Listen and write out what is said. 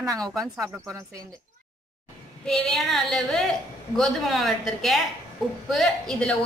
நாங்கள் உட்காந்து சாப்பிட போகிறோம் சேர்ந்து. தேவையான அளவு கோதுமை மாவு எடுத்திருக்கேன், உப்பு, இதில்.